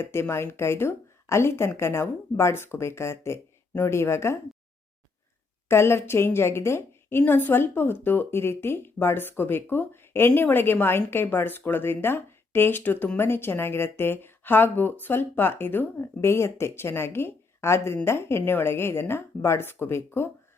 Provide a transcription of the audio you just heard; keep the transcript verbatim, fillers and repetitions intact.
ಮಾವಿನಕಾಯ್ದು. ಅಲ್ಲಿ ತನಕ ನಾವು ಬಾಡಿಸ್ಕೋಬೇಕಾಗತ್ತೆ. ನೋಡಿ, ಇವಾಗ ಕಲರ್ ಚೇಂಜ್ ಆಗಿದೆ. ಇನ್ನೊಂದು ಸ್ವಲ್ಪ ಹೊತ್ತು ಈ ರೀತಿ ಬಾಡಿಸ್ಕೋಬೇಕು. ಎಣ್ಣೆ ಒಳಗೆ ಮಾವಿನಕಾಯಿ ಬಾಡಿಸ್ಕೊಳ್ಳೋದ್ರಿಂದ ಟೇಸ್ಟು ತುಂಬಾ ಚೆನ್ನಾಗಿರುತ್ತೆ ಹಾಗೂ ಸ್ವಲ್ಪ ಇದು ಬೇಯತ್ತೆ ಚೆನ್ನಾಗಿ. ಆದ್ದರಿಂದ ಎಣ್ಣೆ ಒಳಗೆ ಇದನ್ನು ಬಾಡಿಸ್ಕೋಬೇಕು.